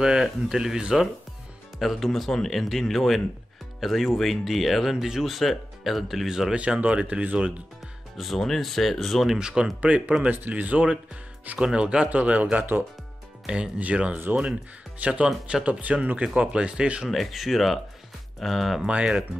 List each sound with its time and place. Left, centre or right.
0.0 s speech: centre
6.5 s speech: right
8.2 s speech: centre
9.4 s speech: centre
9.8 s speech: right
17.1 s speech: centre
18.9 s speech: right